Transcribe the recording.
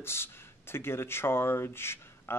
To get a charge.